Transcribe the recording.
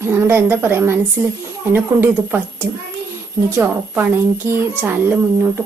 നമ്മുടെ എന്താ പറയുക, മനസ്സിൽ എന്നെക്കൊണ്ട് ഇത് പറ്റും, എനിക്ക് ഉറപ്പാണ്, എനിക്ക് ഈ ചാനൽ മുന്നോട്ട്.